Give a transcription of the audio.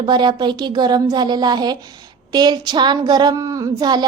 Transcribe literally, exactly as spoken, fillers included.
बऱ्यापैकी गरम झालेलं आहे. तेल छान गरम झाल्या.